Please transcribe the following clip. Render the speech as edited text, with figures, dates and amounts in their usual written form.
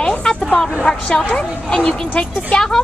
At the Baldwin Park Shelter, and you can take this gal home.